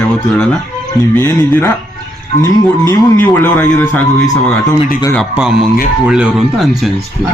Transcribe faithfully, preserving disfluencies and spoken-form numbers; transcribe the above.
ಯಾವತ್ತೂ ಹೇಳಲ್ಲ. ನೀವೇನಿದ್ದೀರಾ, ನಿಮ್ಗೆ ನೀವು ನೀವು ಒಳ್ಳೆಯವರಾಗಿದ್ರೆ ಸಾಕು ಗೈಸ್. ಅವಾಗ ಆಟೋಮೆಟಿಕ್ ಆಗಿ ಅಪ್ಪ ಅಮ್ಮಂಗೆ ಒಳ್ಳೆಯವರು ಅಂತ ಅನ್ಸೆ ಅನಿಸ್ತೀವಿ.